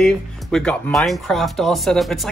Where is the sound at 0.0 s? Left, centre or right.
Centre.